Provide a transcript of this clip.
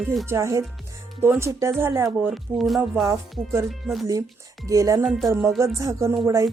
घ्यायचे आहेत. 2 शिट्ट्या झाल्यावर पूर्ण वाफ कुकरमधली गेल्यानंतर मगच झाकण उघडायचं.